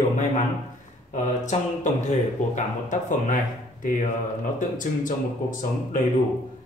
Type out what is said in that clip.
May mắn. Trong tổng thể của cả một tác phẩm này thì nó tượng trưng cho một cuộc sống đầy đủ.